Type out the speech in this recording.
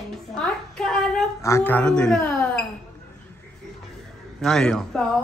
A cara A cara dele. Aí, ó.